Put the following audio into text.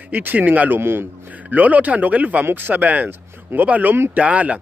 Ithini ngalomuntu? Lolo thando ke livama ukusebenza ngoba lo mdala.